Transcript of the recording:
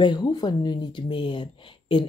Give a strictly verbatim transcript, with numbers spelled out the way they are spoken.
Wij hoeven nu niet meer in.